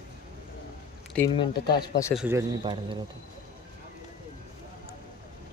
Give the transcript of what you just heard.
3 minute के आसपास से सुजल नहीं पाड़ा जरूरत है।